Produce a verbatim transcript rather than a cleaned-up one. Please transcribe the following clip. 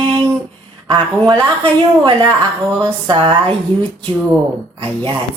Ah, kung wala kayo, wala ako sa YouTube. Ayan.